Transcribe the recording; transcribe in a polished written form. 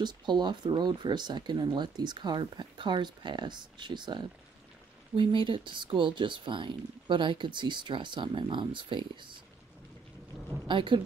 Just pull off the road for a second and let these cars pass, she said. We made it to school just fine, but I could see stress on my mom's face. I could